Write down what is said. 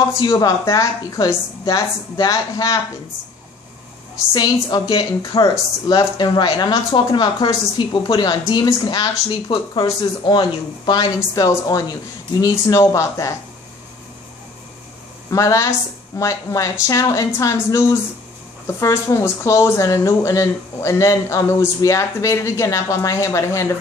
To you about that because that happens. Saints are getting cursed left and right. And I'm not talking about curses people putting on. Demons can actually put curses on you, binding spells on you. You need to know about that. My channel, End Times News, the first one was closed and then it was reactivated again, not by my hand, by the hand of